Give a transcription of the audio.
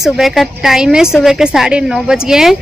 सुबह का टाइम है, सुबह के 9:30 बज गए हैं।